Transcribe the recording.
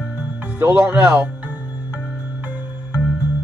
Still don't know.